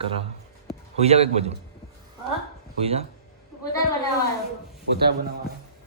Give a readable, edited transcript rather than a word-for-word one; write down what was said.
કરો. હોઈ જા કંઈક બાજુ. હોઈ જા. પોતા બનાવવા. પોતા બનાવવા.